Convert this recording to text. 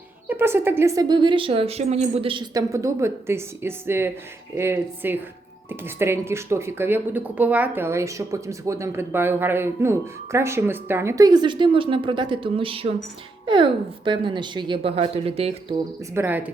Я просто так для себе вирішила, якщо мені буде щось там подобатись із цих таких стареньких штофіків, я буду купувати, але якщо потім згодом придбаю, ну, в кращому стані, то їх завжди можна продати, тому що я впевнена, що є багато людей, хто збирає.